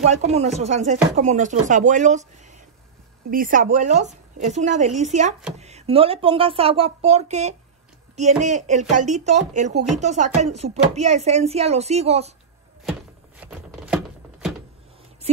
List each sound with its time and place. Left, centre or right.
0.0 s speech: right
3.3 s speech: right
13.4 s chopping: centre